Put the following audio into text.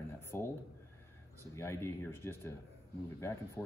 In that fold. So the idea here is just to move it back and forth.